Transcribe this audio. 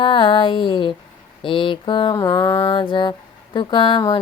ठाई एक मज. तुका.